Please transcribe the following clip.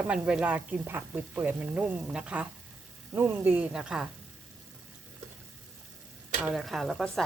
มันเวลากินผักเปื่อยๆมันนุ่มนะคะ นุ่มดีนะคะ เอาละค่ะ แล้วก็ใส่